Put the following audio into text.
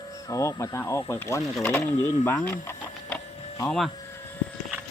ออกมาตาออกไปก่อนนะตัวเองยืนบัง เอามา